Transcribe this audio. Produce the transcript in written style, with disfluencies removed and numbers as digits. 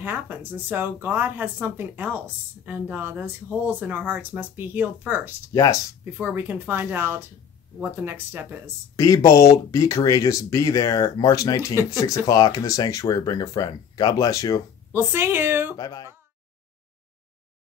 Happens. And so God has something else, and those holes in our hearts must be healed first. Yes. Before we can find out what the next step is. Be bold, be courageous, be there. March 19th, 6 o'clock in the sanctuary. Bring a friend. God bless you. We'll see you. Bye-bye.